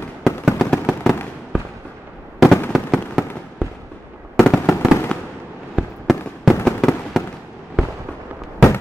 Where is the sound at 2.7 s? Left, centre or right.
Centre.